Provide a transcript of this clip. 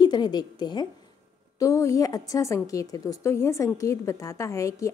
की तरह देखते हैं तो यह अच्छा संकेत है दोस्तों। यह संकेत बताता है कि।